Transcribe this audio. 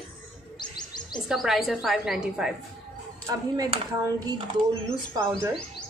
इसका प्राइस है 595। अभी मैं दिखाऊंगी दो लूज पाउडर।